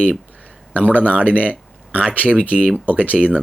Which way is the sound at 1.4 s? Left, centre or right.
Right.